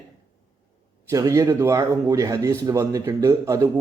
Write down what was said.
ചെറിയൊരു ദുആവും കൂടി ഹദീസിൽ വന്നിട്ടുണ്ട്. അത്.